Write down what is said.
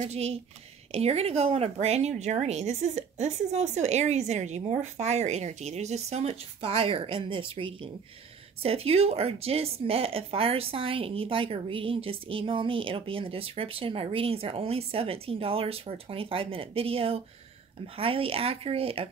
Energy, and you're going to go on a brand new journey. This is also Aries energy, more fire energy. There's just so much fire in this reading. So if you are just met a fire sign and you'd like a reading, just email me. It'll be in the description. My readings are only $17 for a 25-minute video. I'm highly accurate. I've